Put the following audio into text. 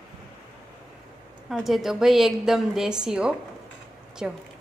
આજે તો ભાઈ એકદમ દેશી હો. જો.